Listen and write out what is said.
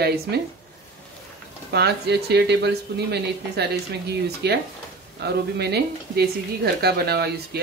इसमें 5 या 6 table spoon ही मैंने इतने सारे इसमें घी यूज़ किया है, और वो भी मैंने देसी घी घर का बना हुआ यूज़ किया।